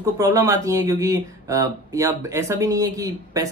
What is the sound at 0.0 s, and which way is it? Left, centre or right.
Speech, centre.